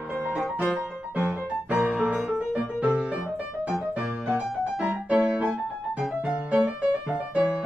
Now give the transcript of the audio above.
(no speech)